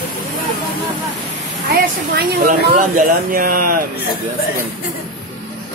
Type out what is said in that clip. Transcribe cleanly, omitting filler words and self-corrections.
Ayo semuanya. Pelan-pelan jalannya.